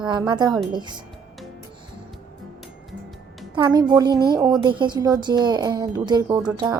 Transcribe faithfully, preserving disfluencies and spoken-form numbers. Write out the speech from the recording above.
Mother Horlicks. তা আমি বলিনি, ও দেখেছিল যে দুধের কৌটোটা।